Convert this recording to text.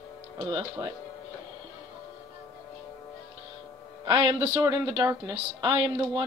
Or the left play. I am the sword in the darkness. I am the one.